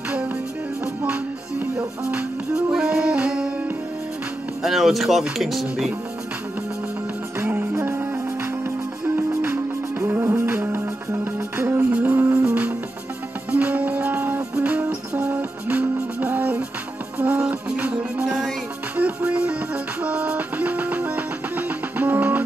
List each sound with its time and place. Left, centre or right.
1.0 s music: centre
4.6 s speech: centre
7.3 s music: right
11.9 s music: centre